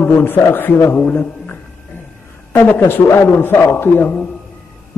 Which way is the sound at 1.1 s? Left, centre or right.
Left.